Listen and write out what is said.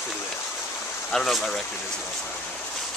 I don't know what my record is at all time.